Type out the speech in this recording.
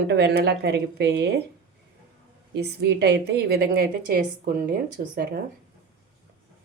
వెన్నలా కరిగిపోయి ఈ స్వీట్ అయితే ఈ విధంగా అయితే చేసుకోండి. చూసారా?